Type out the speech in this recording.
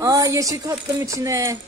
Aa, yeşil kattım içine.